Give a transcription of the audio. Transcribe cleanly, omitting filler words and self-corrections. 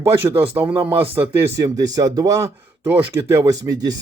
Бачите, основна маса Т-72, трошки Т-80.